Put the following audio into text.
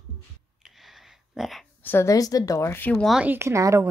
There. So there's the door. If you want, you can add a